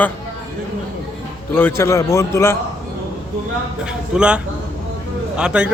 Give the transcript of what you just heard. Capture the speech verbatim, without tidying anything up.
तुला विचारलं मोहन, तुला तुला आता इकडे.